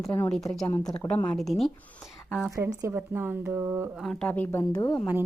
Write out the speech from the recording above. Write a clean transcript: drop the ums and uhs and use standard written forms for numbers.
ನಂತರ ನೋಡಿ, ಈ ಥರ ಜಾಮೂನ್ ಥರ ಕೂಡ ಮಾಡಿದ್ದೀನಿ. ಫ್ರೆಂಡ್ಸ್, ಇವತ್ತಿನ ಒಂದು ಟಾಪಿಕ್ ಬಂದು ಮನೆ.